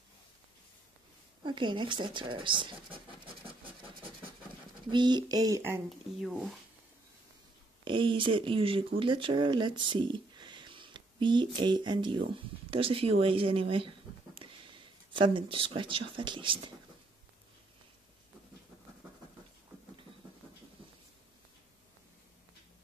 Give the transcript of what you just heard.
Okay, next letters. V, A and U. A is usually good letter. Let's see. V, A and U. There's a few A's anyway. Something to scratch off at least.